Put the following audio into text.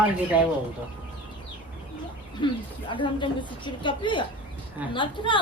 Gibi ev oldu. Ali amcam bir sütçülük yapıyor ya. Heh. Bunlar kira.